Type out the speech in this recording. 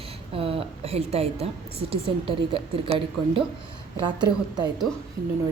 ಹೇಳ್ತಾ ಇದ್ದ. City centre ಈಗ ತಿರುಗಾಡಿಕೊಂಡು ರಾತ್ರಿ ಹೊತ್ತಾಯಿತು ಇನ್ನು ನೋಡಿ.